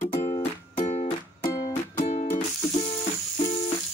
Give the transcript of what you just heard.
(no speech)